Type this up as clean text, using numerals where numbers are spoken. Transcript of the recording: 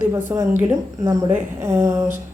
ദിവസമെങ്കിലും നമ്മുടെ.